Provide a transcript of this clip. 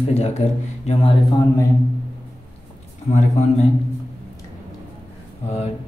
पे जाकर जो हमारे फ़ोन में।